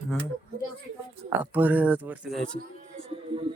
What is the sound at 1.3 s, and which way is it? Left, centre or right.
Speech, centre.